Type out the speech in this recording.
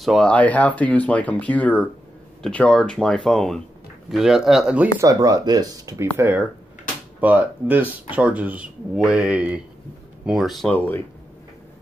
So I have to use my computer to charge my phone. Because at least I brought this, to be fair. But this charges way more slowly.